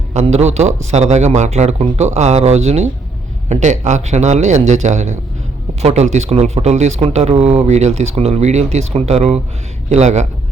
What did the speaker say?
అందరూతో సరదాగా మాట్లాడుకుంటూ ఆ రోజుని అంటే ఆ క్షణాల్ని ఎంజాయ్ చేయాలి. ఫోటోలు తీసుకున్న వాళ్ళు ఫోటోలు తీసుకుంటారు, వీడియోలు తీసుకున్న వాళ్ళు వీడియోలు తీసుకుంటారు. ఇలాగా.